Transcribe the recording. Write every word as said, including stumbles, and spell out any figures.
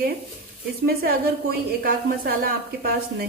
इसमें से अगर कोई एक आध मसाला आपके पास नहीं।